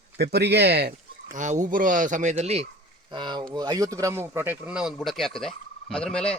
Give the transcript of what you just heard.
ಪೆಪ್ಪರಿಗೆ ಹೂ ಬರುವ ಸಮಯದಲ್ಲಿ 50 ಗ್ರಾಮ್ ಪ್ರೊಟೆಕ್ಟರ್ನ ಒಂದು ಬುಡಕ್ಕೆ ಹಾಕಿದೆ. ಅದ್ರ ಮೇಲೆ.